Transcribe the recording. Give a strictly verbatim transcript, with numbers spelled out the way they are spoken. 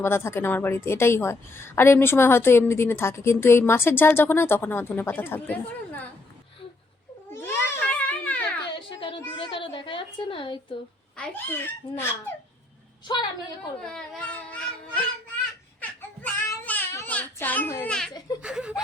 পাতা থাকে না আমার বাড়িতে, এটাই হয়। আর এমনি সময় হয়তো এমনি দিনে থাকে, কিন্তু এই মাছের ঝাল যখন হয় তখন আমার ধনে পাতা থাকবে না। এসে কেন দূরে কেন দেখা যাচ্ছে না? এই তো না সর, আমি ইয়ে করবো। চান হয়ে গেছে।